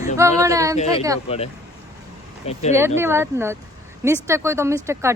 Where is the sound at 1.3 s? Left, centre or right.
Centre.